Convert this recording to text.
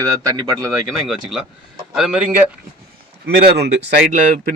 ஏதாவது தண்ணி பாட்டில் ஏதாவது வைக்கணும் இங்கே வச்சுக்கலாம். அதே மாதிரி இங்கே மிரர் உண்டு. சைடில்.